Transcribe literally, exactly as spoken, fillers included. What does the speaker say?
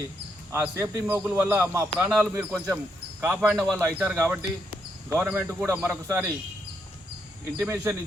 ఆ సేఫ్టీ మోకుల వల్ల మా ప్రాణాలు మీరు కొంచెం కాపాడిన వాళ్ళు అవుతారు. కాబట్టి గవర్నమెంట్ కూడా మరొకసారి ఇంటిమేషన్.